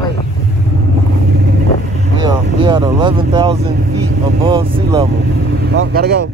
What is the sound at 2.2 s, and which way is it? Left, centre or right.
Vehicle, centre.